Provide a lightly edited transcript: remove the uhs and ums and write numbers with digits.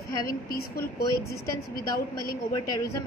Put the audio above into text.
Having peaceful coexistence without mulling over terrorism.